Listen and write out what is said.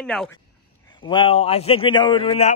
No. Well, I think we know who would win that.